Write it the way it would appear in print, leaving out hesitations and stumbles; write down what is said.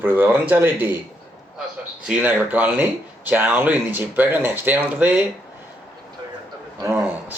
ఇప్పుడు వివరించాలేంటి? Sir. Srinagar colony channel ఇన్ని చెప్పాక నెక్స్ట్ ఏముంటుంది?